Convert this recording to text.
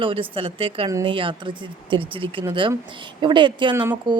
ഒരു സ്ഥലത്തേക്കാണ് ഇന്ന് യാത്ര തിരിച്ചിരിക്കുന്നത്. ഇവിടെ എത്തിയാൽ നമുക്ക്